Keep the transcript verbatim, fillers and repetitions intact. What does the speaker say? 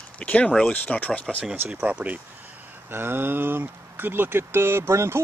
The camera, at least, it's not trespassing on city property. Um, good look at uh, Brennan Poole.